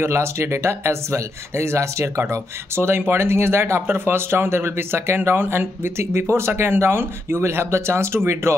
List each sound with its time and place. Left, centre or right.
0.0 s speech: right